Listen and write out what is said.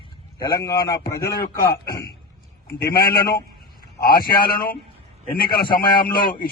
తెలంగాణ ప్రజల యొక్క డిమాండ్లను, ఆశయాలను ఎన్నికల సమయంలో.